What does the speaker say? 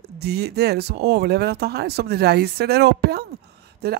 Dere som overlever dette her, som reiser dere opp igjen. Dere.